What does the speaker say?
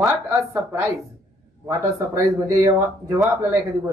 What a surprise. What a surprise म्हणजे जेव्हा आपल्याला एखादी गोष्ट.